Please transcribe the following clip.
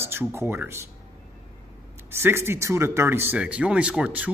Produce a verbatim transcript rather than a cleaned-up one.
Two quarters. sixty-two to thirty-six. You only scored two.